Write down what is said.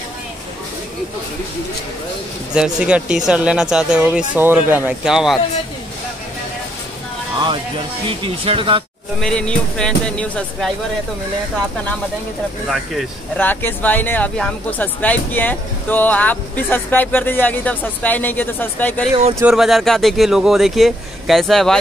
Jersey का T shirt लेना चाहते हो वो भी 100 रुपया में, क्या बात। हाँ, जर्सी टी शर्ट का। तो मेरे न्यू फ्रेंड्स है, न्यू सब्सक्राइबर है, तो मिले हैं। तो आपका नाम बताएंगे सर प्लीज? राकेश। राकेश भाई ने अभी हमको सब्सक्राइब किए हैं, तो आप भी सब्सक्राइब कर दीजिए। अभी जब सब्सक्राइब नहीं किए तो सब्सक्राइब करिए। और चोर बाजार का देखिए लोगो देखिए कैसा है भाई।